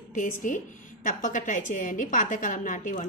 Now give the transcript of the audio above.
Tasty, తప్పక try చేయండి. పాతకాలం నాటి వంట.